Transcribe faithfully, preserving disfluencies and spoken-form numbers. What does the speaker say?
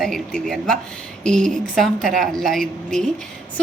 ಹೇಳ್ತೀವಿ ಅಲ್ವಾ? ಈ ಎಕ್ಸಾಮ್ ಥರ ಅಲ್ಲ ಇಲ್ಲಿ. ಸೊ.